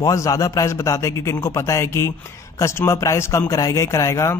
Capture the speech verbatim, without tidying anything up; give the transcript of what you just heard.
बहुत ज़्यादा प्राइस बताते हैं क्योंकि इनको पता है कि कस्टमर प्राइस कम कराएगा ही कराएगा।